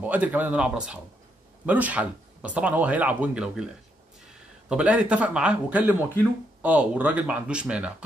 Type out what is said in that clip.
وقادر كمان انه يلعب راس حربه، ملوش حل. بس طبعا هو هيلعب wing لو جه الأهلي. طب الأهلي اتفق معاه وكلم وكيله، والراجل ما عندوش مانع.